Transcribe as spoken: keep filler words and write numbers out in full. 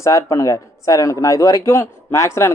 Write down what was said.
Share பண்ணுங்கள். Sir, எனக்கு நான் இது வரைக்கும் மேக்ஸில் எனக்கு.